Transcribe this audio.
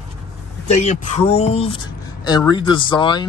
They improved and redesigned.